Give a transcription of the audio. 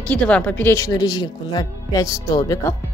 Накидываем поперечную резинку на 5 столбиков.